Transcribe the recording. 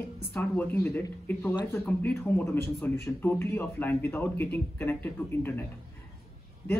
Start working with it. It provides a complete home automation solution totally offline without getting connected to internet. There